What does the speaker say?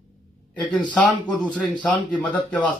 एक इंसान को दूसरे इंसान की मदद के वास्ते।